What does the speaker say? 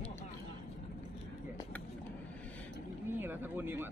Ini rasa kuning, Mak.